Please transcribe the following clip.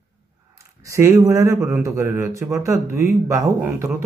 ସେଇଭଳିଆରେ ପରିଣତ କରିବାର ଅଛି, ଅର୍ଥାତ୍ ଦୁଇ ବାହୁ ଅନ୍ତର୍ଗତ।